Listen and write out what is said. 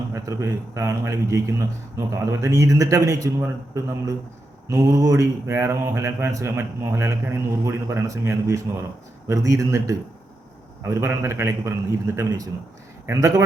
എത്ര പേര് കാണും അല്ലെങ്കിൽ വിജയിക്കുന്ന നോക്കാം. അതുപോലെ തന്നെ ഇരുന്നിട്ട് അഭിനയിച്ചു എന്ന് പറഞ്ഞിട്ട് നമ്മൾ 100 കോടി വേറെ മോഹൻലാൽ ഫാൻസ്, മോഹൻലാലൊക്കെ ആണെങ്കിൽ 100 കോടി എന്ന് പറയുന്ന സിനിമയാണ് ഭീഷ്മപർവം. വെറുതെ ഇരുന്നിട്ട് അവർ പറയുന്ന തലക്കളിയൊക്കെ പറയുന്നത് ഇരുന്നിട്ട് അഭിനയിച്ചു. എന്തൊക്കെ.